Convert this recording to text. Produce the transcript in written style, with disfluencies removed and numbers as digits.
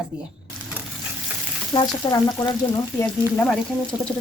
দিয়ে। লাল শাকটা রান্না করার জন্য পেঁয়াজ দিয়ে দিলাম। আর এখানে ছোটো ছোটো।